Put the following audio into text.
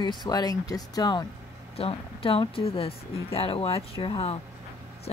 You're sweating, just don't do this. You got to watch your health. So.